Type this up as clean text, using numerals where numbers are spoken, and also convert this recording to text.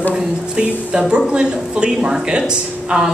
The Brooklyn Flea Market.